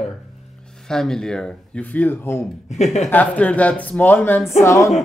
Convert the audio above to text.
Familiar. You feel home. After that small man sound.